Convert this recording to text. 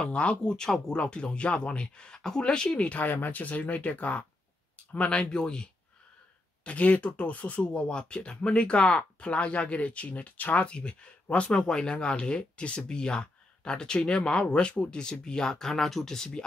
9ဂိုး6ဂိုးလောက်ထိတောင်ရသွားနိုင်။အခုလက်ရှိနေထားရ Manchester United ကအမှန်တိုင်းပြောရင်တကယ်တော်တော်ဆိုးဆိုးဝါးဝါဖြစ်တာ။မနစ်ကဖလားရခဲ့တဲ့ချိန်နဲ့တခြားစီပဲ။ Rasmus Højlund ကလည်း disappear ဒါတစ်ချိန်တည်းမှာ Rashford disappear, Garnacho disappear။